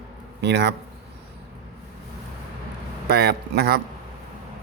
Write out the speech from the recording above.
นี่นะครับ 8นะครับ